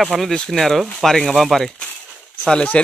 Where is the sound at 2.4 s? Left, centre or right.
Centre.